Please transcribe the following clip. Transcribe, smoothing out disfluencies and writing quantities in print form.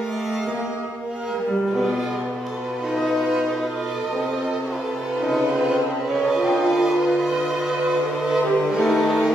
(no speech)